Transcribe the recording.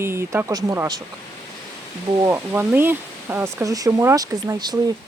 І також мурашок. Бо вони, скажу, що мурашки знайшли.